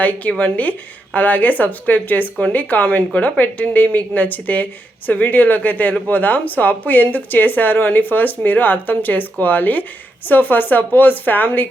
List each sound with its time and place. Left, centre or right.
0.0 s speech: left